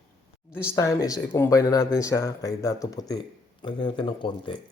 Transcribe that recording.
This time is i-combine na natin siya kay Datu Puti. Lagyan natin ng konti.